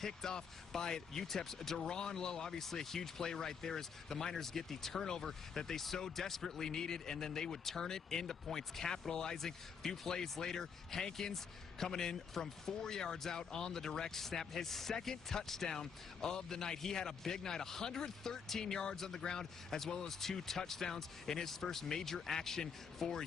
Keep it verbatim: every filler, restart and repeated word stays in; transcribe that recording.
Picked off by U T E P's Duron Lowe. Obviously a huge play right there as the Miners get the turnover that they so desperately needed, and then they would turn it into points, capitalizing. A few plays later, Hankins coming in from four yards out on the direct snap, his second touchdown of the night. He had a big night, a hundred thirteen yards on the ground, as well as two touchdowns in his first major action for